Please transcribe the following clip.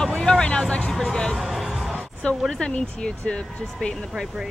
Where you are right now is actually pretty good. So what does that mean to you to participate in the Pride Parade?